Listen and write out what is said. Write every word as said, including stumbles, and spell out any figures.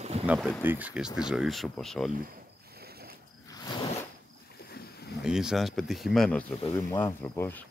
Να πετύχεις και στη ζωή σου όπως όλοι. Να γίνεις ένας πετυχημένος, ρε παιδί μου, άνθρωπος.